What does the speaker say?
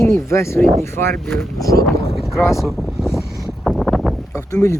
Весь в рідній фарбі, жодного підкрасу. Автомобіль.